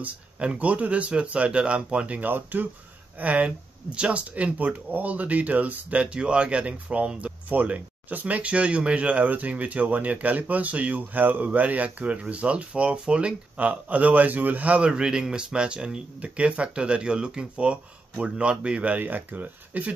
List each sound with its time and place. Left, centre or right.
0.0 s speech: right
14.9 s speech: centre
18.9 s speech: right